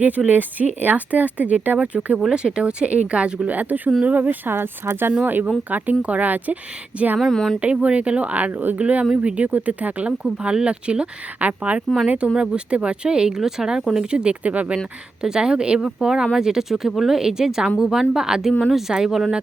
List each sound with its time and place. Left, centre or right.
0.3 s speech: right
3.5 s speech: right
7.2 s speech: centre
7.6 s speech: right
15.2 s speech: centre